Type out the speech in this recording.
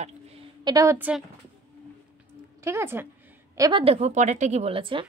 এটা হচ্ছে, ঠিক আছে। এবার দেখো পরেরটা কি বলেছে।